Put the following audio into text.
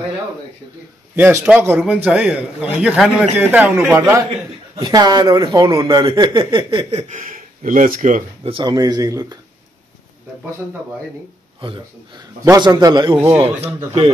यहाँ स्टकहरू पनि छ है। यो खानुलाई चाहिँ यतै आउनु पर्ला, यहाँ आएन भने पाउनुहुन्न अरे। Let's go, that's amazing look. बसन्त भयो नि। हजुर, बसन्तलाई ओहो। के।